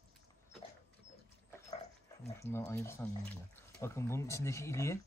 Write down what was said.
Şunu şundan ayırsam iyi ya. Bakın bunun içindeki iliği.